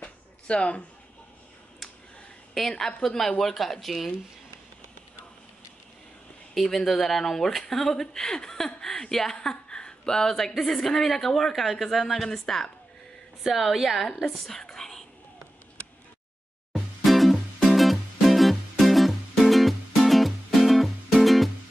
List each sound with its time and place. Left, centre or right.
0.0 s a sound: left
2.6 s speech: centre
6.5 s speech: centre
14.2 s whispering: centre
16.7 s music: centre